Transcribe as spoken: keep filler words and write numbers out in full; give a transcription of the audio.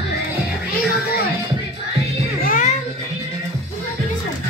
Ain't no more. And we can open this one.